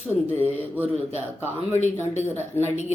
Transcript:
வந்து ஒரு காமெடி நடிகர்.